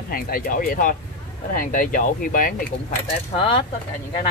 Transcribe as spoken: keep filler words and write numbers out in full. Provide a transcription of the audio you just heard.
Hàng tại chỗ vậy thôi. Khách hàng tại chỗ khi bán thì cũng phải test hết tất cả những cái này.